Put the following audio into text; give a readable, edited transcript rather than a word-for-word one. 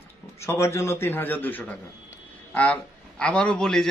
সবার জন্য 3200 টাকা। আর আবারও বলি যে।